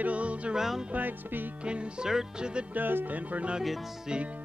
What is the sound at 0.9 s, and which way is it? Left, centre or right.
Music, right.